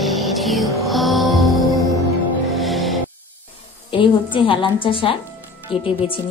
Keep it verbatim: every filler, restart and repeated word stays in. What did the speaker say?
এই হচ্ছে হেলাঞ্চা শাক, কেটে বেছে।